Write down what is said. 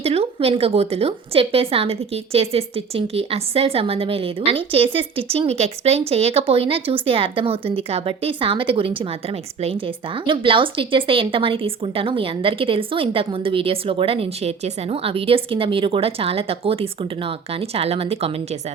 చేతులు వెనుక గోతులు చెప్పే సామెతకి చేసే స్టిచ్చింగ్కి అస్సలు సంబంధమే లేదు అని చేసే స్టిచ్చింగ్ మీకు ఎక్స్ప్లెయిన్ చేయకపోయినా చూస్తే అర్థమవుతుంది కాబట్టి సామెత గురించి మాత్రం ఎక్స్ప్లెయిన్ చేస్తా. నేను బ్లౌజ్ స్టిచ్ చేస్తే ఎంత మనీ తీసుకుంటానో మీ అందరికీ తెలుసు. ఇంతకు ముందు వీడియోస్లో కూడా నేను షేర్ చేశాను. ఆ వీడియోస్ కింద మీరు కూడా చాలా తక్కువ తీసుకుంటున్నావు అక్క అని చాలా మంది కామెంట్ చేశారు.